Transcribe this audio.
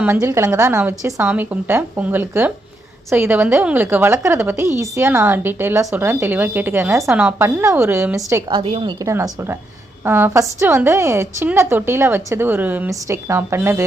மஞ்சள் கிழங்கு தான் நான் வச்சு சாமி கும்பிட்டேன் பொங்கலுக்கு. ஸோ இதை வந்து உங்களுக்கு வளர்க்குறத பற்றி ஈஸியாக நான் டீட்டெயிலாக சொல்கிறேன், தெளிவாக கேட்டுக்கோங்க. ஸோ நான் பண்ண ஒரு மிஸ்டேக் அதையும் உங்ககிட்ட நான் சொல்கிறேன். ஃபஸ்ட்டு வந்து சின்ன தொட்டியில் வச்சது ஒரு மிஸ்டேக் நான் பண்ணது.